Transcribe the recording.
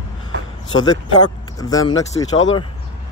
So they park them next to each other.